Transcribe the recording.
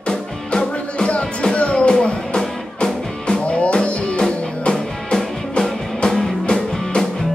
I really got to know. Oh yeah.